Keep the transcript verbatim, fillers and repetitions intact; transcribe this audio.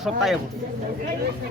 সপ্তাহে।